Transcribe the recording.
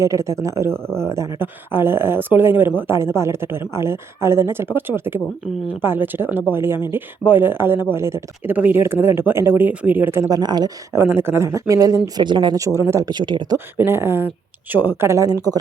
ആയിട്ട് എടുത്തേക്കുന്ന ഒരു ഇതാണ് കേട്ടോ. ആൾ സ്കൂൾ കഴിഞ്ഞ് വരുമ്പോൾ താഴെ നിന്ന് പാലെടുത്തിട്ട് വരും. ആൾ തന്നെ ചിലപ്പോൾ കുറച്ച് പുറത്തേക്ക് പോകും. പാൽ വെച്ചിട്ട് ഒന്ന് ബോയിൽ ചെയ്യാൻ വേണ്ടി ആൾ തന്നെ ബോയിൽ ചെയ്തെടുത്തു. ഇതിപ്പോൾ വീഡിയോ എടുക്കുന്നത് കണ്ടപ്പോൾ എന്റെ കൂടി വീഡിയോ എടുക്കുമെന്ന് പറഞ്ഞ ആൾ വന്ന് നിൽക്കുന്നതാണ്. മീൻവെയിൽ ഞാൻ ഫ്രിഡ്ജിലുണ്ടായിരുന്ന ചോറൊന്ന് തിളപ്പിച്ച് കൂട്ടിയെടുത്തു. പിന്നെ കടല ഞാൻ കുക്കർ.